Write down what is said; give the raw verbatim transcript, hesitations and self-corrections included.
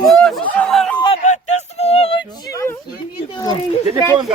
Що ви робите, сволочі? Телефон.